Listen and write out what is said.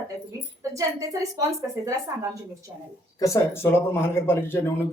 तुम्ही, तर जनतेचा रिस्पॉन्स कसं आहे, जरा सांगा आमच्या न्यूज चॅनलला. कसं आहे, सोलापूर महानगरपालिकेच्या निवडणूक.